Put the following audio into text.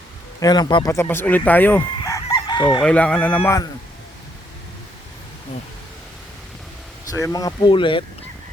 Ayan, ang papatabas ulit tayo. So, kailangan na naman. So, yung mga pulit.